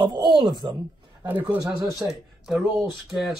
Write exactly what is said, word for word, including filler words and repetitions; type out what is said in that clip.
Of all of them, and of course, as I say, they're all scarce.